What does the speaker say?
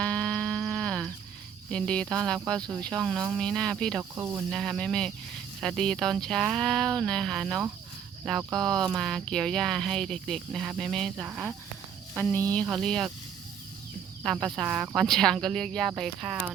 ยินดีต้อนรับเข้าสู่ช่องน้องมีน่าพี่ดอกคูณนะคะแม่แม่ๆสวัสดีตอนเช้านะคะเนาะ เราก็มาเกี่ยวหญ้าให้เด็กๆนะคะแม่แม่ๆจ๋า วันนี้เขาเรียก ตามภาษาควานช้างก็เรียกหญ้าใบข้าว